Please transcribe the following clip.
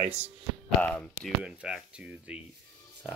Due in fact to the